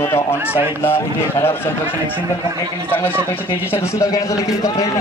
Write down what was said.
होता ऑन साईडला. इथे खराब क्षेत्ररक्षण, एक सिंगल कंप्लीट केली. चांगला क्षेत्ररक्षण, तेजीच्या दुसरी धाव घेण्याचा देखील इथं प्रयत्न.